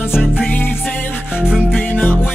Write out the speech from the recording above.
Repeating from being.